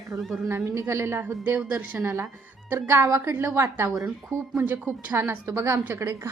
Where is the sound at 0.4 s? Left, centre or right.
Right.